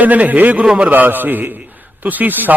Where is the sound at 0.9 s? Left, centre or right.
Right.